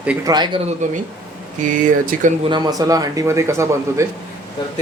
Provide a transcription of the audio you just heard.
ते ट्राय करत होतो मी की चिकन भुना मसाला हंडीमध्ये कसा बनतो ते. तर ते.